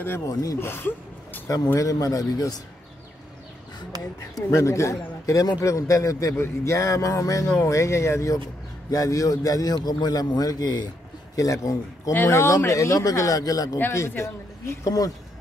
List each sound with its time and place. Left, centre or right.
0.3 s speech: left
0.6 s speech: left
1.8 s speech: left
4.4 s a man's voice: left
11.3 s speech: left
13.9 s speech: left